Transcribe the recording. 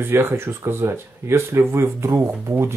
Я хочу сказать, если вы вдруг будете